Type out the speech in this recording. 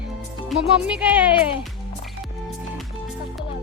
मग मम्मी काय?